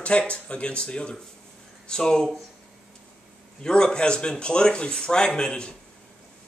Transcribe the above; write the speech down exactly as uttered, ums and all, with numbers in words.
Protect against the other. So Europe has been politically fragmented.